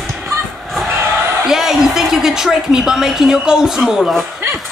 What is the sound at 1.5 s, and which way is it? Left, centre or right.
A woman's voice, centre.